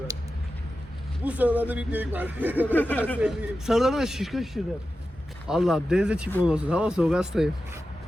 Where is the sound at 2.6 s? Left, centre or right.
Centre.